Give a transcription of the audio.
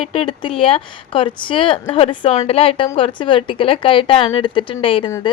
എടുത്തില്ല, കുറച്ച് ഹൊറിസോണ്ടലായിട്ടും കുറച്ച് വെർട്ടിക്കലൊക്കെ ആയിട്ടാണ് എടുത്തിട്ടുണ്ടായിരുന്നത്.